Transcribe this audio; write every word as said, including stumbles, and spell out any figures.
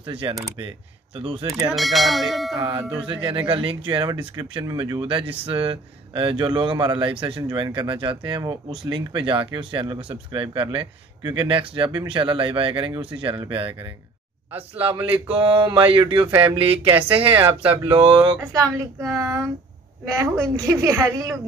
दूसरे चैनल पे, तो दूसरे चैनल का हाँ, दूसरे चैनल का लिंक जो है ना वो डिस्क्रिप्शन में मौजूद है। जिस जो लोग हमारा live session join करना चाहते हैं वो उस लिंक पे जाके उस चैनल को सब्सक्राइब कर लें, क्योंकि नेक्स्ट जब भी इंशाल्लाह लाइव आया करेंगे उसी चैनल पे आया करेंगे। अस्सलाम वालेकुम my YouTube family, कैसे हैं आप सब लोग? अस्सलाम वालेकुम, मैं हूँ इनकी प्यारी।